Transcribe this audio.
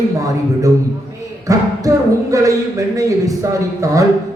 மாறிவிடும். கர்த்தர் உங்களையும் என்னையும் விசாரித்தால்.